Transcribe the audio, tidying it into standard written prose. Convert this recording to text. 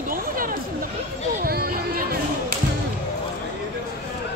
너무 잘하신다. 골키퍼.